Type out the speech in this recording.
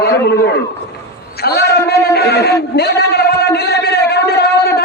Munugode.